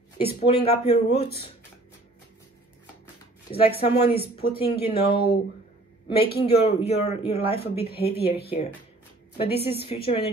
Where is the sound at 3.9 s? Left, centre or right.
Left.